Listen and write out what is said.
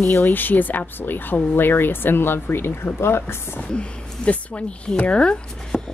Neely. She is absolutely hilarious and love reading her books. This one here.